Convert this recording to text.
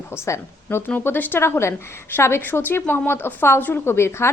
হোসেন। নতুন উপদেষ্টারা হলেন সাবেক সচিব মোহাম্মদ ফাওজুল কবির খান।